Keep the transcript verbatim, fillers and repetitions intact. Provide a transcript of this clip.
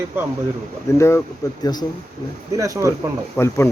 ഇപ്പൊ അമ്പത് രൂപ. ഇതിന്റെ വ്യത്യാസം? ഇത് ലേശം വലിപ്പം ഉണ്ടാവും. വലിപ്പം.